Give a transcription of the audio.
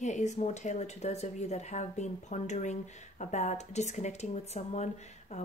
Here is more tailored to those of you that have been pondering about disconnecting with someone.